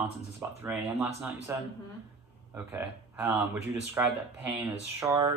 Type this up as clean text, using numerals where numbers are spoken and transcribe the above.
Since about 3 a.m. last night, you said? Mm-hmm. Okay. Would you describe that pain as sharp?